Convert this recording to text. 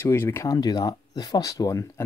Two ways we can do that. The first one, and